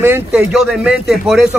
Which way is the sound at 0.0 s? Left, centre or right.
Centre.